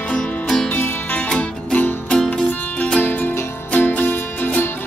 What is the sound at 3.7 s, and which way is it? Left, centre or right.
Music, left.